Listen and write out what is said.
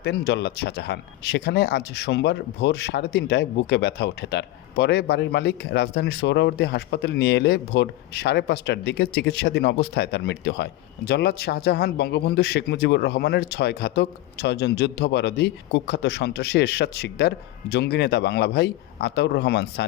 জল্লাদ শাহজাহান। সেখানে আজ সোমবার ভোর 3:30টায় বুকে ব্যথা ওঠে তার। পরে বাড়ির মালিক রাজধানীর সোহরাওয়ার্দী হাসপাতালে নিয়ে এলে ভোর 5:30টার দিকে চিকিৎসাধীন অবস্থায় তার মৃত্যু হয়। জল্লাদ শাহজাহান বঙ্গবন্ধু শেখ মুজিবুর রহমানের 6 ঘাতক, 6 জন যুদ্ধাপরাধী, কুখ্যাত সন্ত্রাসী এরশাদ শিকদার, জঙ্গি নেতা বাংলা ভাই, আতাউর রহমান।